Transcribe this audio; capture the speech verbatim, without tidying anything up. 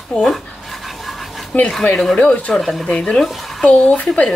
Spoon milk മെയ്ഡും കൂടി ഒഴിച്ചു കൊടുത്തിട്ടുണ്ട്. ഇതൊരു ടോഫി പരുവ.